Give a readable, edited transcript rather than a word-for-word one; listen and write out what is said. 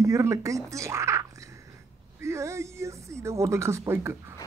Heerlikheid. Ja. Ja, jessie, nou word ek gespijker.